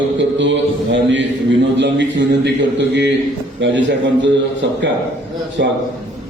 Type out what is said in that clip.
करतो आणि विनोदला मीच विनंती करतो की राजेसाहेबांचं सत्कार स्वागत.